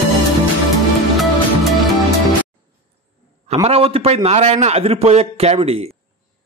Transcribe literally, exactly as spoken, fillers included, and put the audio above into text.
అమరావతిపై నారాయణ అదిరిపోయే కామెడీ.